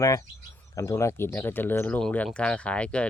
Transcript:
ไหมทำธุรกิจแล้วก็เจริญรุ่งเรืองค้าขายก็